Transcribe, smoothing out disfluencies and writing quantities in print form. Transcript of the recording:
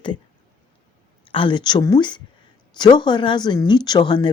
Але чомусь цього разу нічого не